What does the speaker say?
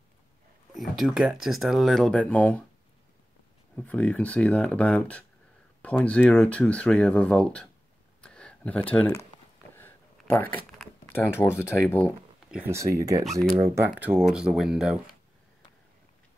You do get just a little bit more. Hopefully you can see that, about 0.023 of a volt. And if I turn it back down towards the table, you can see you get zero back towards the window.